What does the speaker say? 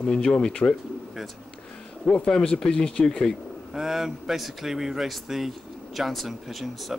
I'm enjoying my trip. Good. What families of pigeons do you keep? Basically, we race the Janssen pigeons.